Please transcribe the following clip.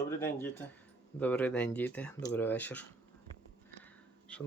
Добрий день, діти. Добрий день, діти. Добрий вечір.